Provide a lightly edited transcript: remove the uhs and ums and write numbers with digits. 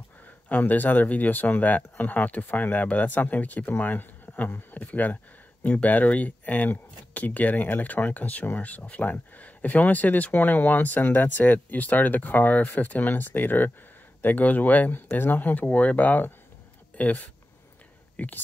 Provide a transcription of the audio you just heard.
There's other videos on that, on how to find that, but that's something to keep in mind if you got a new battery and keep getting electronic consumers offline. If you only see this warning once and that's it, you started the car 15 minutes later, that goes away. There's nothing to worry about. If you